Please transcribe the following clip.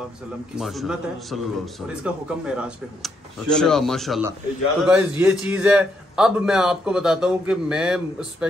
वसल्लम की सुन्नत है और इसका हुक्म मेराज पे हुआ। अच्छा माशाल्लाह। तो गाइस ये चीज़ है। अब मैं आपको बताता हूँ कि मैं।